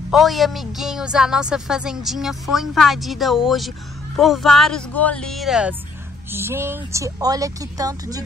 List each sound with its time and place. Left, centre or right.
0.1 s a woman's voice: centre